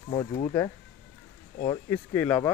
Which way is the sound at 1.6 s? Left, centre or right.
Centre.